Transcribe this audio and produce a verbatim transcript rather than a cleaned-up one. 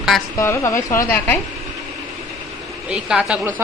কাচতে হবে। বাবাই সরে দেখায় এই কাঁচাগুলো সব।